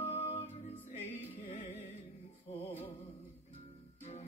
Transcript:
Is aching for.